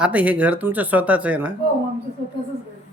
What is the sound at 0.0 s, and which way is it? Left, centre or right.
Speech, centre.